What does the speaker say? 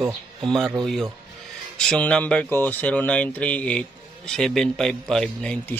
Omar Royo. Yung number ko 0938 755.